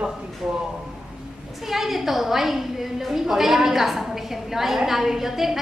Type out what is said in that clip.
Tipo. Sí, hay de todo, hay lo mismo que hay en mi casa, por ejemplo. Hay una biblioteca.